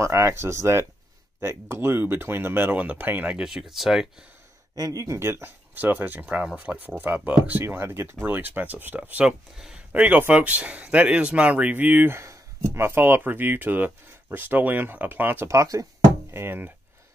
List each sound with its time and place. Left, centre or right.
0.0 s speech: right
2.7 s speech: right
3.3 s speech: centre
4.7 s speech: right
5.0 s speech: right
5.8 s speech: right
6.3 s speech: right
7.6 s speech: right
8.3 s speech: right
9.2 s speech: centre
9.9 s speech: right
12.1 s speech: right
15.5 s speech: right
16.3 s speech: right